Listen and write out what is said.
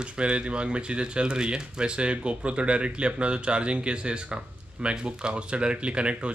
कुछ मेरे दिमाग में चीज़ें चल रही है। वैसे गोप्रो तो डायरेक्टली अपना जो चार्जिंग केस है इसका मैकबुक का, उससे डायरेक्टली कनेक्ट हो।